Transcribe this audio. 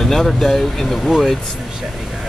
Another doe in the woods.